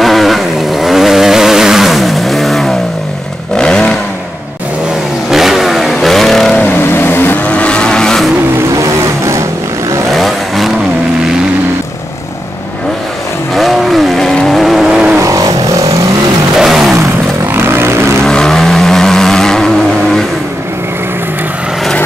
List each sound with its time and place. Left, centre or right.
0.0 s vehicle: centre
5.3 s vehicle: centre
6.6 s vehicle: left
7.4 s vehicle: centre
8.7 s vehicle: right
10.1 s vehicle: centre
13.6 s vehicle: centre
15.2 s vehicle: right
16.5 s vehicle: centre
17.6 s vehicle: right
18.2 s vehicle: centre